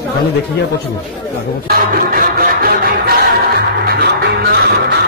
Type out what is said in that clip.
ଖାଲି ଦେଖିକି ପଛକୁ।